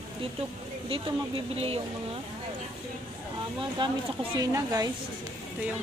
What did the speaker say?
Dito mabibili yung mga gamit sa kusina, guys. Ito yung